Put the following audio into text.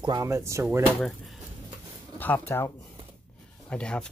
grommets or whatever popped out. I'd have